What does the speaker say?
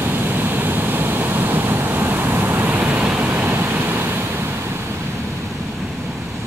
(no speech)